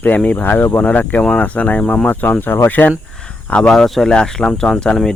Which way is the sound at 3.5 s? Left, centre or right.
Centre.